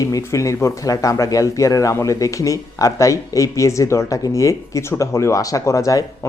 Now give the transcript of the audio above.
এই মিডফিল্ড নির্ভর খেলাটা আমরা গ্যালতিয়ারের আমলে দেখিনি, আর তাই এই পিএসজি দলটাকে নিয়ে কিছুটা হলেও আশা করা যায়।